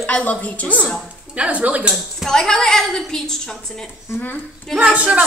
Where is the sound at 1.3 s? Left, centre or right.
Right.